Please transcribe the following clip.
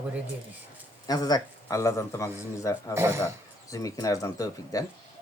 করে দিয়ে দিছি। আচ্ছা যাক, আল্লাহ জান তোমাকে জমি জায়গা জমি কেনার দান তৌফিক দেন।